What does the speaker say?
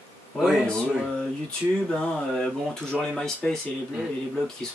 Ouais, sur YouTube, hein, bon, toujours les MySpace et les blogs qui sont.